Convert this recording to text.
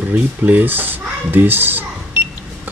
Replace this.